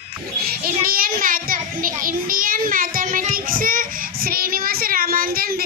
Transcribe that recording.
Indian mathematics Srinivasa Ramanujan.